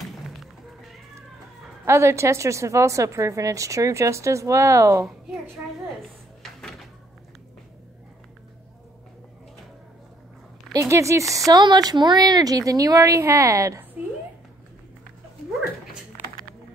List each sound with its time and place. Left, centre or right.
1.9 s a woman's voice: right
10.7 s a woman's voice: right
11.5 s a woman's voice: right
14.0 s a woman's voice: right